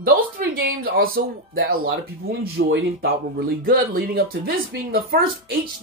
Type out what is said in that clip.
Those three games also that a lot of people enjoyed and thought were really good, leading up to this being the first HD